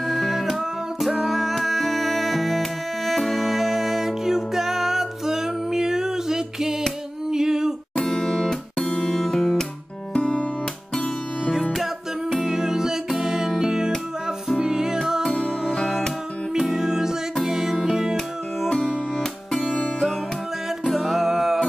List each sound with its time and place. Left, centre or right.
0.0 s music: centre
7.9 s music: left
9.2 s music: centre
10.1 s music: left
12.3 s music: centre
16.5 s music: centre
21.0 s music: centre